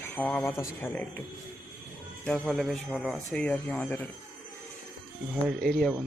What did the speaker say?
হাওয়া বাতাস খেলে একটু, যার ফলে বেশ ভালো আছে। এই আর কি আমাদের ঘরের এরিয়া।